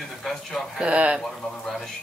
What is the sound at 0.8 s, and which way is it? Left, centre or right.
Speech, right.